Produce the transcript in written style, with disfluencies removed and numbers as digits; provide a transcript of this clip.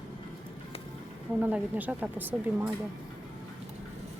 Вона навіть не жата, по собі має.